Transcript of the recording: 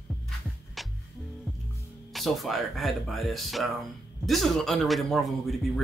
So fire. I had to buy this. This is an underrated Marvel movie, to be real.